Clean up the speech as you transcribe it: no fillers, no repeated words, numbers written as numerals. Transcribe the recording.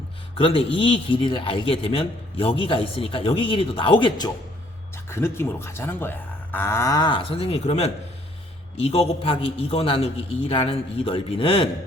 그런데 이 길이를 알게 되면 여기가 있으니까 여기 길이도 나오겠죠. 자, 그 느낌으로 가자는 거야. 아, 선생님 그러면 이거 곱하기 이거 나누기 2라는 이 넓이는